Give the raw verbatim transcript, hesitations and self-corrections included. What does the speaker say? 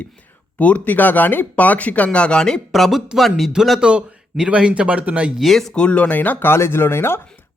పూర్తిగా కానీ పాక్షికంగా కానీ ప్రభుత్వ నిధులతో నిర్వహించబడుతున్న ఏ స్కూల్లోనైనా కాలేజీలోనైనా.